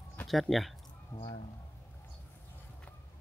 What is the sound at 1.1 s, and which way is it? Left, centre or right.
Speech, left.